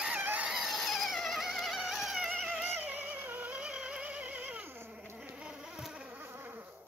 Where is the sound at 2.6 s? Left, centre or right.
Right.